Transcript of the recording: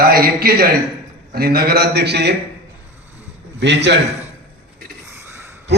10 41 आणि नगराध्यक्ष 1 42.